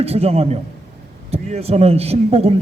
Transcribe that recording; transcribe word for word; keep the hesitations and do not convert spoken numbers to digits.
주장하며 뒤에서는 신복음.